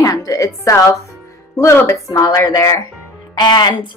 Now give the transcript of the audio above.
Hand itself, a little bit smaller there. And